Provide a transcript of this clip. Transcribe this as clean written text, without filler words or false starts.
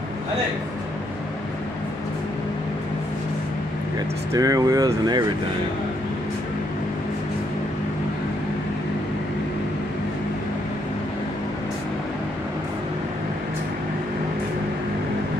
Got the steering wheels and everything.